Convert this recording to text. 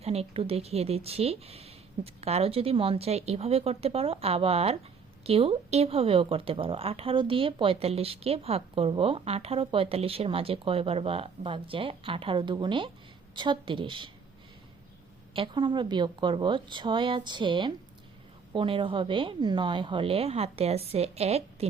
এখানে একটু দেখিয়ে দিচ্ছি, কারো যদি মন চায় এভাবে করতে পারো, আবার কেউ এভাবেও করতে পারো। 18 দিয়ে 45কে ভাগ করব। 18 45-এর মাঝে কয়বার ভাগ যায়? 18 দুগুণে 36। এখন আমরা বিয়োগ করব। 6 আছে, 15 হবে, 9 হলে হাতে আছে 1, 3।